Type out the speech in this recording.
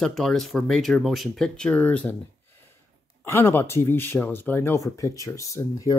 Concept artist for major motion pictures, and I don't know about TV shows, but I know for pictures. And here